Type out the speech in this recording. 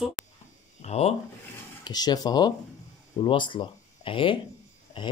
اهو كشاف اهو، والوصله اهي.